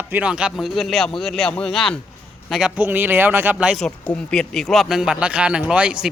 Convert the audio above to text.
พี่น้องครับ มื้ออื่นแล้ว มื้ออื่นแล้ว มื้องานนะครับ พรุ่งนี้แล้วนะครับ ไลฟ์สดกลุ่มปิดอีกรอบหนึ่ง บัตรราคา